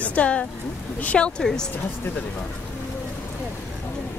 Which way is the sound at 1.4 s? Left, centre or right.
Centre.